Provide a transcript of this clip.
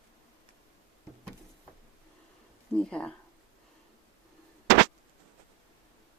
นี่ค่ะ